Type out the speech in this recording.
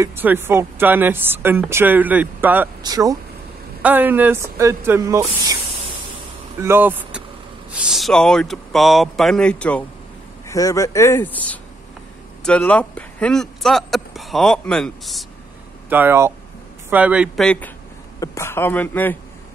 Beautiful Dennis and Julie Birchall, owners of the much loved Sidebar Benidorm. Here it is, the La Pinta Apartments. They are very big, apparently.